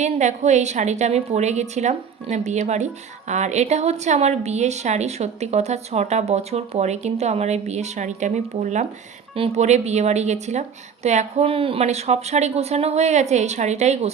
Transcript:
দেখো এই শাড়িটা আমি পরে গেছিলাম বিয়ে বাড়ি। আর এটা হচ্ছে আমার বিয়ের শাড়ি। সত্যি কথা 6টা বছর পরে কিন্তু আমার এই বিয়ের শাড়িটা আমি পরলাম, পরে বিয়ে বাড়ি গেছিলাম। তো এখন মানে সব শাড়ি গোছানো হয়ে গেছে, এই শাড়িটাই।